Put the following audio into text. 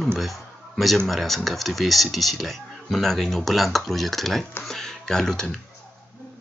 መጀመሪያ ስንከፍት VSDC ላይ የምናገኘው blank project ላይ ያሉትን።